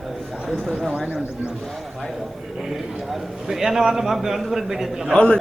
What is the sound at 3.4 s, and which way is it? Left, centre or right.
A man's voice, centre.